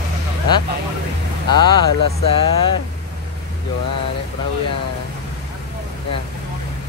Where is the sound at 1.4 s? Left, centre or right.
Centre.